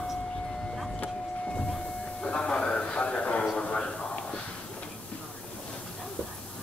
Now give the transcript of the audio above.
難波です。ありがとうございます。